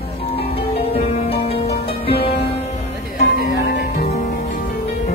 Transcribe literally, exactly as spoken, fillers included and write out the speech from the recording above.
やれへやれへやれへ。